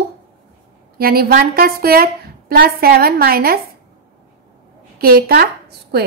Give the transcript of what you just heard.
यानी 1 का square plus 7 minus k का स्क्वायर।